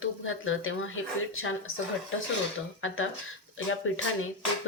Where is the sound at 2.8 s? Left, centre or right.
Left.